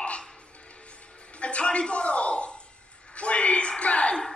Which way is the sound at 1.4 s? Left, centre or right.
Left.